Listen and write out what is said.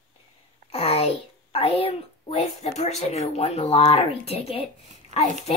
I am with the person who won the lottery ticket. I think.